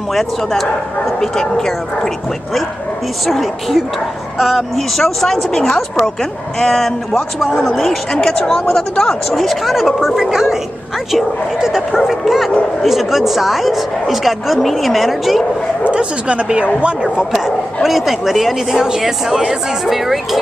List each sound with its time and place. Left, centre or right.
0.1 s speech: centre
3.3 s speech: centre
4.7 s speech: centre
15.9 s speech: right
17.2 s speech: centre